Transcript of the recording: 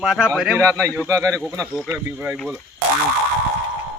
માથા ભરે. અડધી રાતના યોગા કરે, કોકના છોકરા બીવડાય, બોલો.